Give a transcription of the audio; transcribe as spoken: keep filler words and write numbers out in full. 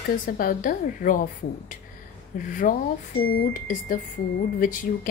Discuss about the raw food. Raw food is the food which you